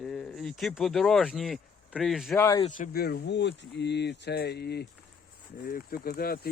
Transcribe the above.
Які подорожні приїжджають собі, рвуть і це, і, як то казати,